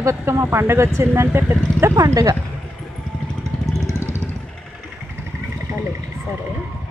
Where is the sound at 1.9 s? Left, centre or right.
Right.